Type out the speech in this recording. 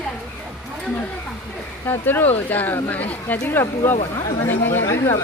ဒါသူတို့ဒါရာသီဥတုကပူတော့ပေါ့နော်။မြန်မာနိုင်ငံရာသီဥတုက။